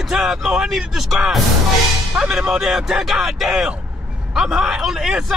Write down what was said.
Times more I need to describe? How many more damn times? God damn. I'm hot on the inside.